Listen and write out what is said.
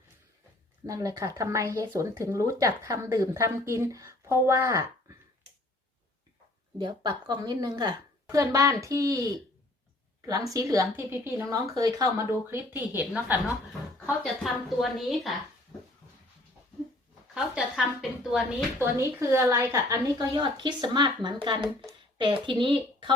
นั่นแหละค่ะทำไมยายสนถึงรู้จักทำดื่มทำกิน เพราะว่า เดี๋ยวปรับกล้องนิดนึงค่ะ เพื่อนบ้านที่หลังสีเหลืองที่พี่ๆน้องๆเคยเข้ามาดูคลิปที่เห็นเนาะค่ะเนาะเขาจะทำตัวนี้ค่ะ เขาจะทำเป็นตัวนี้ตัวนี้คืออะไรค่ะ อันนี้ก็ยอดคริสต์มาสเหมือนกัน แต่ทีนี้เขา